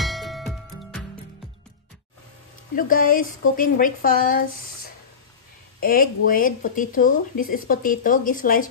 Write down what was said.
Hello guys, cooking breakfast. Egg with potato. This is potato. Slice.